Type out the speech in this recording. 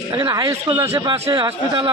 এখানে high school আছে, পাশে হসপিটাল।